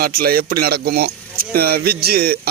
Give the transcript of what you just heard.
நாட்டில் எப்படி நடக்குமோ விஜ்ஜு.